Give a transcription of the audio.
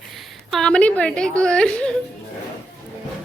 Amani birthday girl.